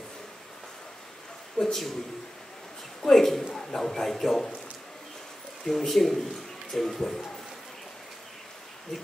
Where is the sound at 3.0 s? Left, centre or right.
Centre.